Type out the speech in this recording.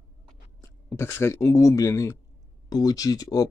так сказать, углубленный получить опыт.